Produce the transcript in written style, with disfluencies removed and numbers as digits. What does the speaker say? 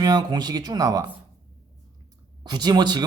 공식이 쭉 나와. 굳이 뭐 지금.